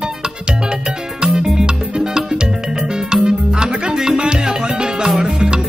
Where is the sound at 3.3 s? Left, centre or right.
Right.